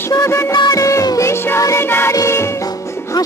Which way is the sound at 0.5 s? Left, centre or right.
Left.